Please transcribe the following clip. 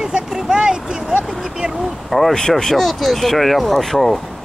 Закрываете, вот и не берут. О, все, все, все, я пошел.